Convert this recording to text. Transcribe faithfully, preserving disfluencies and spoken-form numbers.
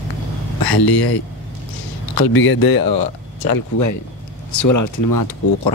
Waxaan leeyahay qalbiga dee oo jecel kugu hay si walaaltinimo hadda kugu qora.